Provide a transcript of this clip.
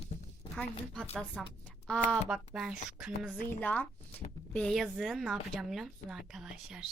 Hangisini patlatsam? Aa bak, ben şu kırmızıyla beyazı ne yapacağım biliyor musunuz arkadaşlar?